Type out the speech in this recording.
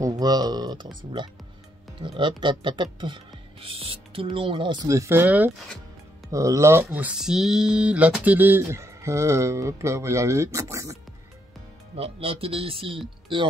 On voit, attends, c'est où là? Hop, hop, hop, hop. Tout le long là, c'est défait. Là aussi, la télé, hop là, on va y arriver. Là, la télé ici est